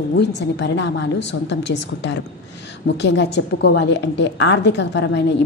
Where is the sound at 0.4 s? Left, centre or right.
Left.